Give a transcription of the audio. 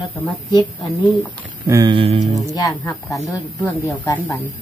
แล้วก็มาเจ็บอันนี้ สองอย่างหับกันด้วยเบื้องเดียวกันบัดนี้